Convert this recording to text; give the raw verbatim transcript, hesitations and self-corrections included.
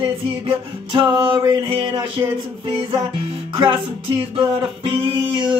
Here, guitar in hand, I shed some fears, I cry some tears, but I feel.